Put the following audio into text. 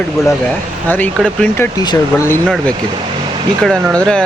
ಗಳವೆ, ಆದರೆ ಈ ಕಡೆ ಪ್ರಿಂಟೆಡ್ ಟೀ ಶರ್ಟ್ಗಳು ಇಲ್ಲಿ ನೋಡಬೇಕಿದೆ. ಈ ಕಡೆ ನೋಡಿದ್ರೆ.